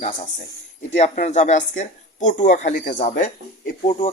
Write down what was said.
গাছ আছে। এটি আপনার যাবে আজকের পটুয়াখালীতে যাবে। এই।